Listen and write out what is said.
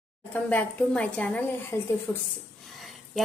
Welcome back to my channel Healthy Foods.